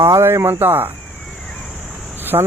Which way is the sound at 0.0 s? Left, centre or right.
Right.